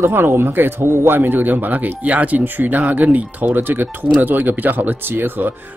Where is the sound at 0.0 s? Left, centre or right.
Right.